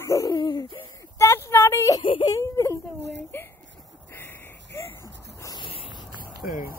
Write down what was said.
That's not even the way.